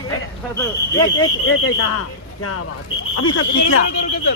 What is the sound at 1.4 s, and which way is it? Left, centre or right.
Speech, left.